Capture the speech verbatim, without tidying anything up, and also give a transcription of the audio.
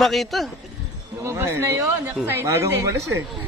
Makita. Lumabas na yun. Excited eh. Magang umalis eh.